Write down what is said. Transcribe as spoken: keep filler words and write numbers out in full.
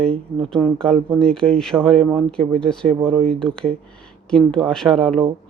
নতুন কাল্পনিক এই শহরে মনকে বেঁধেছে বড়ই দুঃখে, কিন্তু আশার আলো।